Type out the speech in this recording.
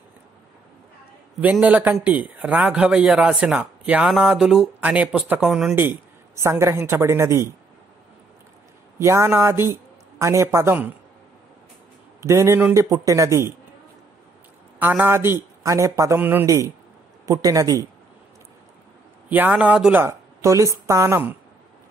వెన్నెలకంటి రాఘవయ్య రాసిన యానాదులు అనే పుస్తకం నుండి సంగ్రహించబడినది. యానాది అనే పదం దేని నుండి పుట్టినది? అనాది అనే పదం నుండి పుట్టినది. యానాదుల తొలి స్థానం.